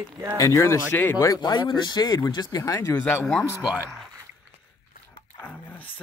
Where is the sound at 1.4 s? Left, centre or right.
Left.